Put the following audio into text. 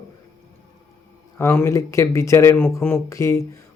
আওয়ামী লীগকে বিচারের মুখোমুখি।